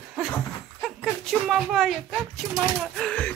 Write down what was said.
Как чумовая, как чумовая.